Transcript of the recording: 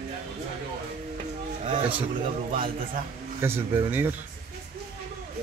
الشغل قبل وبعد ده صح؟ كاسة بايونير.